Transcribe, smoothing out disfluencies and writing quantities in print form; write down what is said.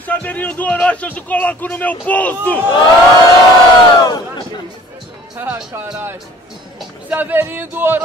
Chaveirinho do Orochi eu te coloco no meu bolso! Ah, caralho. Chaveirinho do Orochi.